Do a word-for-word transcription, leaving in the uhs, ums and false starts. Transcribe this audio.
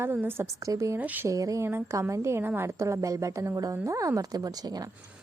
അതൊന്ന് സബ്സ്ക്രൈബ് ചെയ്യണം, ഷെയർ ചെയ്യണം, കമൻറ്റ് ചെയ്യണം, അടുത്തുള്ള ബെൽ ബട്ടണും കൂടെ ഒന്ന് അമർത്തി പൊട്ടിച്ചേക്കണം.